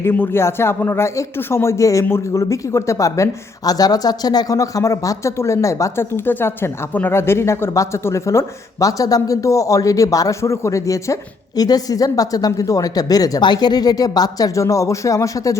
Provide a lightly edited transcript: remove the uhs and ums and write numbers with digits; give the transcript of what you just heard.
মুরগি আছে, আপনারা একটু সময় দিয়ে এই মুরগিগুলো বিক্রি করতে পারবেন। আর যারা চাচ্ছেন এখনও খামারে বাচ্চা তুলেন নাই, বাচ্চা তুলতে চাচ্ছেন, আপনারা দেরি না করে বাচ্চা তুলে ফেলুন। বাচ্চার দাম কিন্তু অলরেডি বাড়া শুরু করে দিয়েছে। ঈদের সিজন, বাচ্চার দাম কিন্তু অনেকটা বেড়ে যাবে। পাইকারি রেটে বাচ্চার জন্য অবশ্যই আমার সাথে।